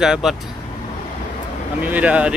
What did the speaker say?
যায়, বাট আমি ওইটা।